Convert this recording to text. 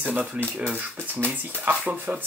Sind natürlich spitzmäßig 48.